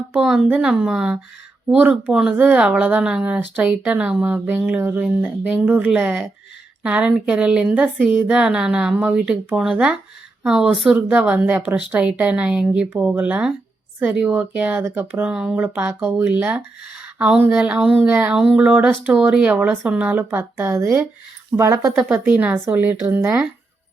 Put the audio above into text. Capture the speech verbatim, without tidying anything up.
அப்போ வந்து நம்ம ஊருக்கு போனது அவ்வளோதான். நாங்கள் ஸ்ட்ரைட்டாக நம்ம பெங்களூரு, இந்த பெங்களூரில் நாராயணக்கேரியிலேருந்து சீதா நான் அம்மா வீட்டுக்கு போனதை ஒசூருக்கு தான் வந்தேன். அப்புறம் ஸ்ட்ரைட்டாக நான் எங்கேயும் போகலை. சரி, ஓகே. அதுக்கப்புறம் அவங்கள பார்க்கவும் இல்லை. அவங்க அவங்க அவங்களோட ஸ்டோரி எவ்வளோ சொன்னாலும் பத்தாது. பலப்பத்தை பற்றி நான் சொல்லிகிட்ருந்தேன்.